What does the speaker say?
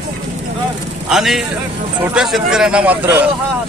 आणि छोट्या शेतकऱ्यांना मात्र.